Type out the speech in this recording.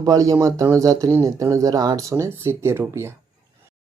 ખંભાળિયામાં 3000થી લઈને 3870 રૂપિયા.